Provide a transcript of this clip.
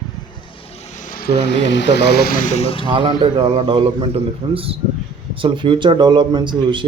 చూడండి ఎంత డెవలప్మెంట్ ఉందో, చాలా అంటే చాలా డెవలప్మెంట్ ఉంది ఫ్రెండ్స్. అసలు ఫ్యూచర్ డెవలప్మెంట్స్ చూసి.